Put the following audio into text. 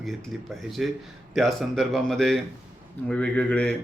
घेतली पाहिजे. त्या संदर्भामध्ये वेगवेगळे.